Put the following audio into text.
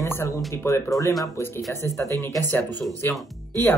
Tienes algún tipo de problema, pues quizás esta técnica sea tu solución. Y